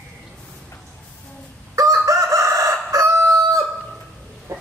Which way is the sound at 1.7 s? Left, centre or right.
Right.